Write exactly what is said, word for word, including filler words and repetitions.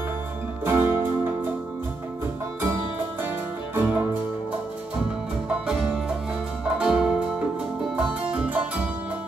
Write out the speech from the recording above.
(no speech)